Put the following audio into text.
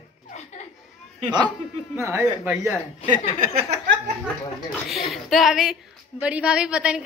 हाँ? ना, भैया है। तो अभी बड़ी भाभी पता नहीं।